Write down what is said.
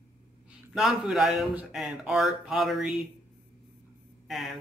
Non-food items and art, pottery, and